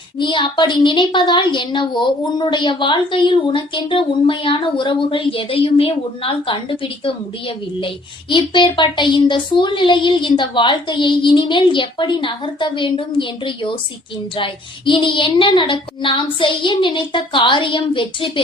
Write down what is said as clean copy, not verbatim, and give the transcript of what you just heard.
நீ அப்படி நினைப்பதால் என்னவோ உன்னுடைய வாழ்க்கையில் உனக்கென்ற உண்மையான உறவுகள் எதையுமே உன்னால் கண்டுபிடிக்க முடியவில்லை. இப்பேற்பட்ட இந்த சூழ்நிலையில் இந்த வாழ்க்கையை இனிமேல் எப்படி நகர்த்த வேண்டும் என்று யோசிக்கின்றாய். இனி என்ன நடக்கும்? நாம் செய்ய நினைத்த காரியம் வெற்றி.